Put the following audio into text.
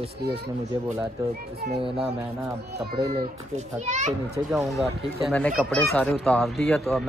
इसलिए उसने मुझे बोला। तो इसमें ना मैं ना अब कपड़े लेके छत से नीचे जाऊंगा, ठीक है। मैंने कपड़े सारे उतार दिया, तो अब।